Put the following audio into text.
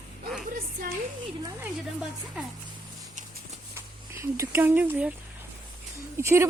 Oğlum burası sahil miydi lan önceden, baksana. Dükkan gibi bir yer. İçeri.